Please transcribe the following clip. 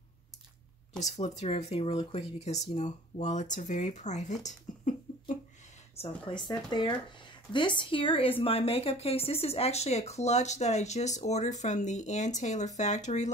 Just flip through everything really quick because, you know, wallets are very private. So I'll place that there. This here is my makeup case. This is actually a clutch that I just ordered from the Ann Taylor Factory.